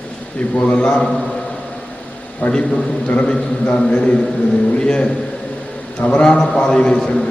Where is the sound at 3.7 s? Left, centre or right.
Left.